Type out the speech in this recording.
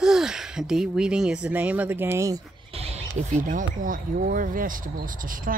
De-weeding is the name of the game. If you don't want your vegetables to